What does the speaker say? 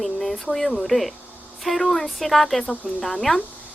있는 소유물을 새로운 시각에서 본다면